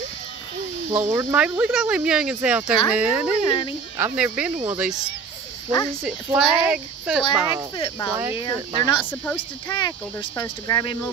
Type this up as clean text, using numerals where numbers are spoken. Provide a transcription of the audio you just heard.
Lord, maybe look at all them youngins out there, honey. Honey. I've never been to one of these. What is it? Flag football. Flag football, yeah. Football. They're not supposed to tackle. They're supposed to grab him little